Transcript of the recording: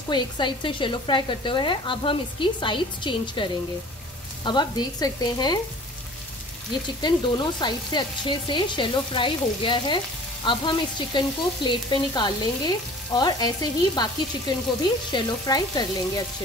को एक साइड से शैलो फ्राई करते हुए है। अब हम इसकी साइड्स चेंज करेंगे। अब आप देख सकते हैं ये चिकन दोनों साइड से अच्छे से शैलो फ्राई हो गया है। अब हम इस चिकन को प्लेट पे निकाल लेंगे और ऐसे ही बाकी चिकन को भी शैलो फ्राई कर लेंगे अच्छे।